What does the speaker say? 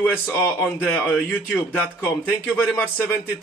QSO on the youtube.com. Thank you very much, 70.